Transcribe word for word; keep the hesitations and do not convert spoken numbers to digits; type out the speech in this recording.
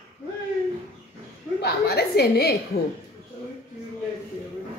বাবারে চেনে খুব।